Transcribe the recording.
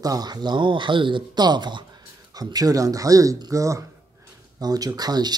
大，然后还有一个大房，很漂亮的，还有一个，然后就看一下。